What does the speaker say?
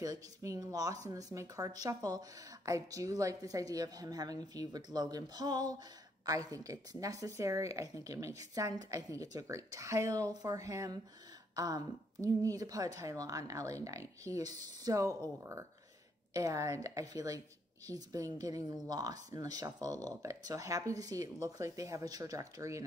Feel like he's being lost in this mid-card shuffle. I do like this idea of him having a feud with Logan Paul. I think it's necessary. I think it makes sense. I think it's a great title for him. You need to put a title on LA Knight. He is so over. And I feel like he's been getting lost in the shuffle a little bit. So happy to see it looks like they have a trajectory and